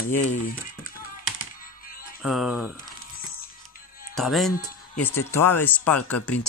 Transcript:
Ei talent este Travis Barker.